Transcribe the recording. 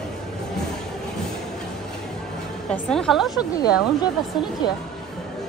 بستنی خلاص شد دیگه. اونجا بستنی کیه؟